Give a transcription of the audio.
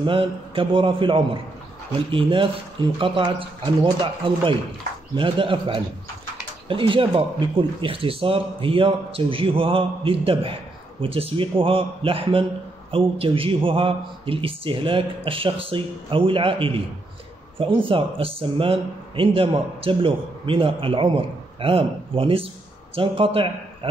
كبر في العمر والإناث انقطعت عن وضع البيض، ماذا أفعل؟ الإجابة بكل اختصار هي توجيهها للذبح وتسويقها لحما أو توجيهها للاستهلاك الشخصي أو العائلي. فأنثى السمان عندما تبلغ من العمر عام ونصف تنقطع.